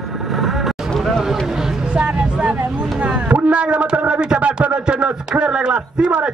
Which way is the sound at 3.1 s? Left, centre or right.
Right.